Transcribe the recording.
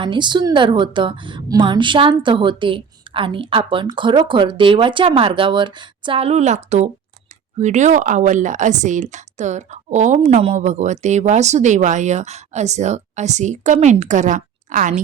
आणि सुंदर होतं, मन शांत होते आणि आपण खरोखर देवाच्या मार्गावर चालू लागतो. व्हिडिओ आवडला असेल तर ओम नमो भगवते वासुदेवाय अशी कमेंट करा आणि.